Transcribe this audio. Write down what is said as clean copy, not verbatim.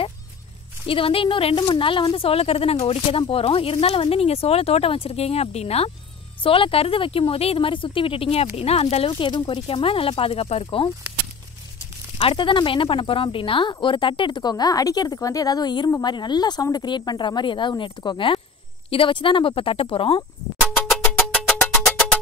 இது வந்து இன்னும் 2-3 நாளில் வந்து சோளக்கருது நாங்கள் ஒடிக்க தான் போகிறோம். இருந்தாலும் வந்து நீங்கள் சோள தோட்டம் வச்சுருக்கீங்க அப்படின்னா சோள கருது வைக்கும் போதே இது மாதிரி சுற்றி விட்டுட்டீங்க அப்படின்னா அந்த அளவுக்கு எதுவும் கொறிக்காமல் நல்லா பாதுகாப்பாக இருக்கும். அடுத்ததான் நம்ம என்ன பண்ண போகிறோம் அப்படின்னா ஒரு தட்டு எடுத்துக்கோங்க. அடிக்கிறதுக்கு வந்து ஏதாவது ஒரு இரும்பு மாதிரி நல்லா சவுண்டு கிரியேட் பண்ணுற மாதிரி ஏதாவது ஒன்று எடுத்துக்கோங்க. இதை வச்சு தான் நம்ம இப்போ தட்ட போகிறோம்.